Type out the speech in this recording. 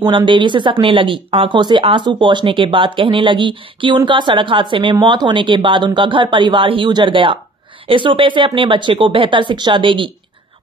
पूनम देवी सिसकने लगी। आंखों से आंसू पोंछने के बाद कहने लगी कि उनका सड़क हादसे में मौत होने के बाद उनका घर परिवार ही उजड़ गया। इस रुपए से अपने बच्चे को बेहतर शिक्षा देगी।